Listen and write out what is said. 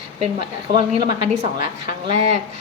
เป็นวันนี้เรามาครั้งที่สองแล้วครั้งแรก